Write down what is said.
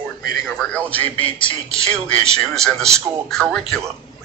Board meeting over LGBTQ issues and the school curriculum.